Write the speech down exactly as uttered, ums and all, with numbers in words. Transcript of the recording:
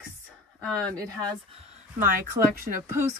Um, it has my collection of postcards.